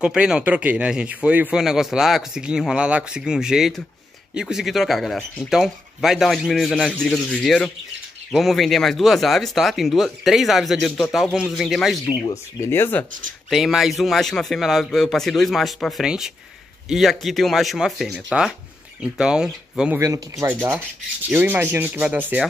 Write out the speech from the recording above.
Comprei não, troquei, né, gente? Foi um negócio lá, consegui enrolar lá, consegui um jeito e consegui trocar, galera. Então, vai dar uma diminuída nas brigas do viveiro. Vamos vender mais duas aves, tá? Tem duas, três aves ali no total, vamos vender mais duas, beleza? Tem mais um macho e uma fêmea lá, eu passei dois machos pra frente. E aqui tem um macho e uma fêmea, tá? Então, vamos ver no que que vai dar. Eu imagino que vai dar certo.